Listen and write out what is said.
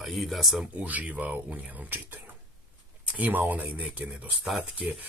I da sam uživao u njenom čitanju. Ima ona i neke nedostatke.